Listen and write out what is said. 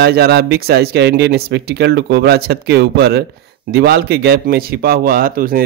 जा रहा है बिग साइज का Indian spectacled cobra छत के ऊपर दीवार के गैप में छिपा हुआ है, तो उसने